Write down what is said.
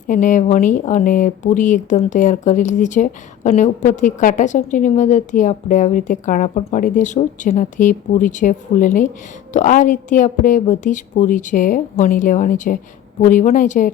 એને વણી અને પૂરી એકદમ તૈયાર કરી લીધી છે અને ઉપરથી કાંટા ચમચીની મદદથી આપણે આવી રીતે કાણા પણ પાડી દઈશું, જેનાથી પૂરી છે ફૂલે નહીં. તો આ રીતે આપણે બધી જ પૂરી છે વણી લેવાની છે. પૂરી વણાઈ જાય.